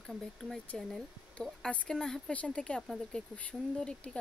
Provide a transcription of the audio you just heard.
Welcome back to my channel. তো আজকে Nahar fashion থেকে আপনাদেরকে খুব সুন্দর একটি